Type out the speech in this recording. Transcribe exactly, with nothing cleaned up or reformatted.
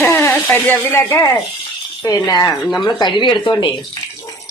കരിവേപ്പിലൊക്കെ പിന്നെ നമ്മൾ കഴുകി എടുത്തോണ്ടേ.